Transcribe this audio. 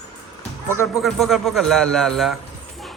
પકડ પકડ પકડ પકડ, લા લા લા.